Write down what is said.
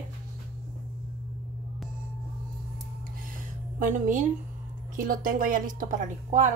Bueno, miren, aquí lo tengo ya listo para licuar.